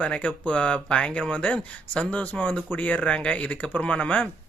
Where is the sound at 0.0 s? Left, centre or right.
Left.